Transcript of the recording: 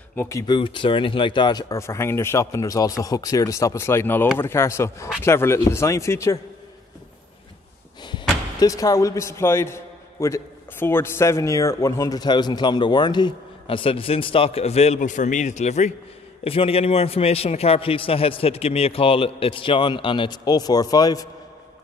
Mucky boots or anything like that, or for hanging your shopping. There's also hooks here to stop it sliding all over the car, so clever little design feature. This car will be supplied with Ford's 7-year 100,000 kilometer warranty. As said, it's in stock, available for immediate delivery. If you want to get any more information on the car, please don't hesitate to give me a call. It's John and it's 045.